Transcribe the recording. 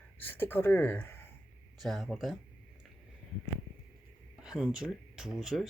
스티커를 자 볼까요? 한 줄, 두 줄,